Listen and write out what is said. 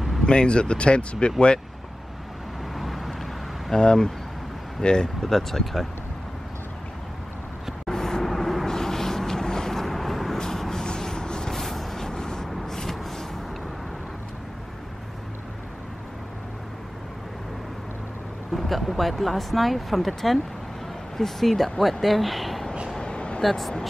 Means that the tent's a bit wet. Yeah, but that's okay. We got wet last night from the tent. You see that wet there? That's